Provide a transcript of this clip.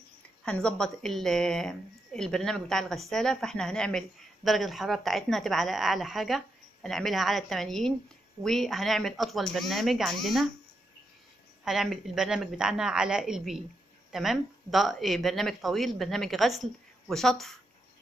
هنظبط البرنامج بتاع الغسالة. فإحنا هنعمل درجة الحرارة بتاعتنا هتبقى على أعلى حاجة، هنعملها على 80، وهنعمل أطول برنامج عندنا، هنعمل البرنامج بتاعنا على ال B. تمام، ده برنامج طويل، برنامج غسل وشطف.